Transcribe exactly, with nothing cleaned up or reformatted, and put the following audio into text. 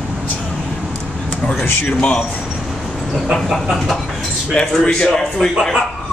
And we're gonna shoot them off. After we get, after we.